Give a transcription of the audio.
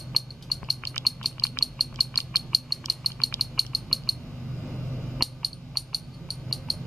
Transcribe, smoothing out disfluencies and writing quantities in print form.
(no speech)